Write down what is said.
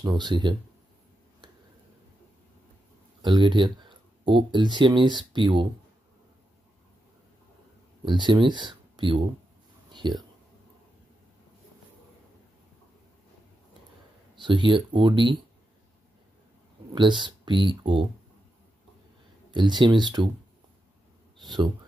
Now see here, I'll get here O LCM is PO, LCM is PO here. So here OD plus PO, LCM is 2. So